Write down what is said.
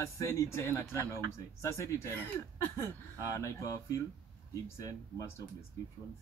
Saseni tena tena na mse. Saseni tena. Naitwa Phil Ibsen, Master of Descriptions.